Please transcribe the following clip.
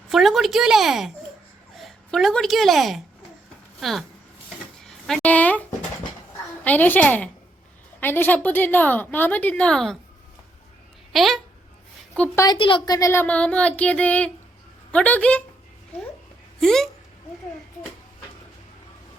ഫുള്ളും കുടിക്കൂലേ? ഫുള്ളും കുടിക്കൂലേ? ആ അടേ അനൂഷേ, അനൂഷ് അപ്പു തിന്നോ? മാമ തിന്നോ? ഏ, കുപ്പായത്തിലൊക്കെ ഉണ്ടല്ലോ മാമ ആക്കിയത്. ഇങ്ങോട്ട് നോക്ക്.